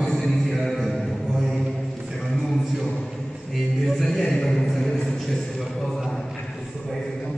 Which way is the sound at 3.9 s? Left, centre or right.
Centre.